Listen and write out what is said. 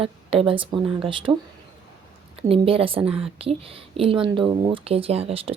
Table spoon ಆಗಷ್ಟು ನಿಂಬೆ ರಸನ ಹಾಕಿ, ಇಲ್ಲೊಂದು 3 ಕೆಜಿ ಆಗಷ್ಟು.